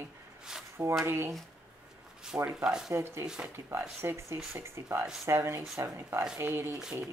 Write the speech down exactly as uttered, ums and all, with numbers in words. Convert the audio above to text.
forty, forty-five, fifty, fifty-five, sixty, sixty-five, seventy, seventy-five, eighty, eighty.